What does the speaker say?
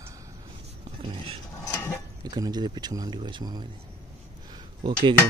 ఒక నిమిషం, ఇక్కడ నుంచి తెప్పించుకున్నాం డివైస్ మనం ఇది. ఓకే.